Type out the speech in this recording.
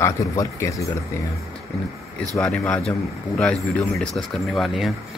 आखिर वर्क कैसे करते हैं, इस बारे में आज हम पूरा इस वीडियो में डिस्कस करने वाले हैं।